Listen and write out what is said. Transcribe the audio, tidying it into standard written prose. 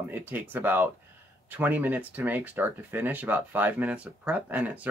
It takes about 20 minutes to make, start to finish, about 5 minutes of prep, and it